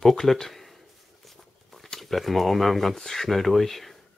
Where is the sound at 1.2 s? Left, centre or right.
Centre.